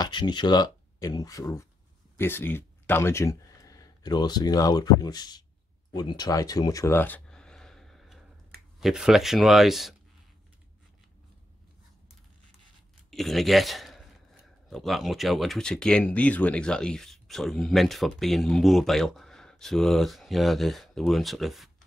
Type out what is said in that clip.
Catching each other and sort of basically damaging it all. So, you know, I would pretty much wouldn't try too much with that. Hip flexion wise, you're going to get up that much outwards, which again, these weren't exactly sort of meant for being mobile, so you know, they weren't sort of